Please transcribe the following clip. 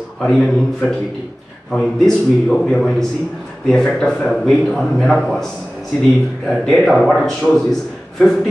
or even infertility. Now in this video, we are going to see the effect of weight on menopause. See the data, what it shows is 50.